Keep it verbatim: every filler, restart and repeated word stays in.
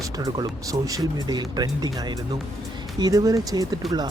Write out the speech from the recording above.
പോസ്റ്ററുകളും സോഷ്യൽ മീഡിയയിൽ ട്രെൻഡിംഗ് ആയിരുന്നു. ഇതുവരെ ചെയ്തിട്ടുള്ള.